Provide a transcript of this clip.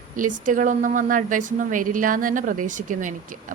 ലിസ്റ്റുകളൊന്നും വന്ന അഡ്വൈസൊന്നും വരില്ല എന്ന് തന്നെ പ്രതീക്ഷിക്കുന്നു എനിക്ക്.